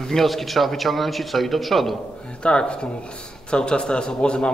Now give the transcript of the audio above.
Wnioski trzeba wyciągnąć i co, i do przodu. Tak, no, cały czas teraz obozy mamy.